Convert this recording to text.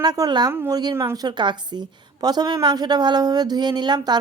রান্না করলাম মুরগির মাংসর কাকসি। প্রথমে মাংসটা ভালোভাবে ধুয়ে নিলাম।